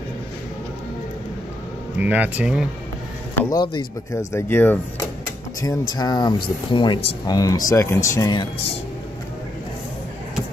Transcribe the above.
Nothing. I love these because they give 10 times the points on second chance.